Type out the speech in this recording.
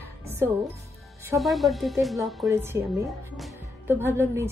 So সবার বার্থডেতে blog করেছি আমি, তো ভাবলাম।